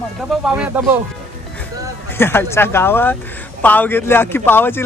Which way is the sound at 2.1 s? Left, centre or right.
Centre.